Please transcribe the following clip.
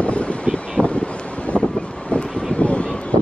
Viking. Viking Bowling.